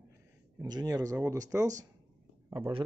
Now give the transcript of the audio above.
Инженеры завода Stealth обожали.